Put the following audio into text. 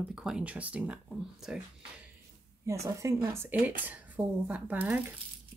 It'll be quite interesting, that one. So yes, I think that's it for that bag.